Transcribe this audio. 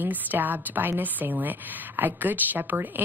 Stabbed by an assailant at Good Shepherd.